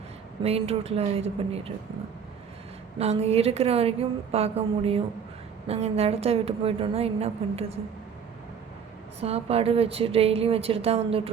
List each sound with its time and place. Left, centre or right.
0.4 s a woman's voice: right
3.0 s a woman's voice: right
9.2 s a woman's voice: right